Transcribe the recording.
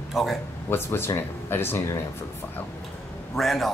Okay. What's your name? I just need your name for the file. Randolph.